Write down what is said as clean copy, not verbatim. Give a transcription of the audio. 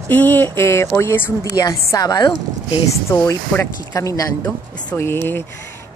Y hoy es un día sábado, estoy por aquí caminando, estoy